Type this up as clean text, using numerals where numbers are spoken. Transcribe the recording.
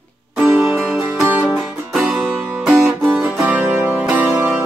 (no speech)